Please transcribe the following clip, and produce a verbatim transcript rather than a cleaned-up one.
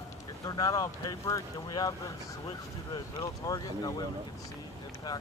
If they're not on paper, can we have them switch to the middle target? That way we can see impact.